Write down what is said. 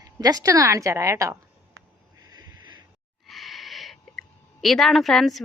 Just ഒന്ന് കാണിച്ചു തരാം കേട്ടോ. ഇതാണ് ഫ്രണ്ട്സ്.